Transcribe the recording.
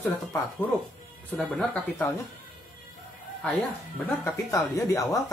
Sudah tepat. Huruf sudah benar kapitalnya. Ayah benar kapital, dia di awal.